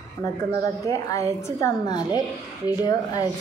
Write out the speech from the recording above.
ഉണക്കുന്നതൊക്കെ അയച്ചു തന്നാൽ, വീഡിയോ അയച്ചു.